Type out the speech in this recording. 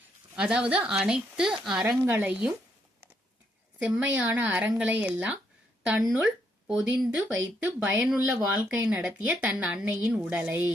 அதாவது அனைத்து அறங்களையும், செம்மையான அறங்களை எல்லாம் தன்னுள் பொதிந்து வைத்து பயனுள்ள வாழ்க்கை நடத்திய தன் அன்னையின் உடலை.